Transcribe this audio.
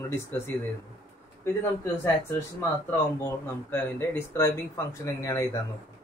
Discuss ചെയ്തിരുന്നു. അപ്പോൾ ഇത് നമുക്ക് സാച്ചുറേഷൻ മാത്രമാകുമ്പോൾ നമുക്ക് അതിന്റെ ഡിസ്ക്രൈബിംഗ് ഫംഗ്ഷൻ എങ്ങനെയാണ് എഴുതാൻ നോക്കാം.